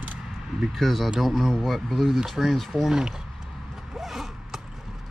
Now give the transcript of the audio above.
Because I don't know what blew the transformer.